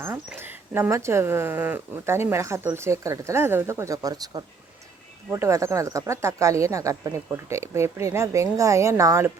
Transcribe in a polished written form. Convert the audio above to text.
நம்ம தனி மிளகாத்தூள் சேர்க்குற இடத்துல அதை வந்து கொஞ்சம் குறைச்சிக்கணும். போட்டு வதக்குனதுக்கப்புறம் தக்காளியை நான் கட் பண்ணி போட்டுட்டேன். இப்போ எப்படின்னா வெங்காயம் 4.